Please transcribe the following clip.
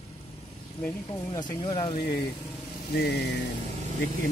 Me dijo una señora de que